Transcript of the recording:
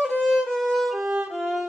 (no speech)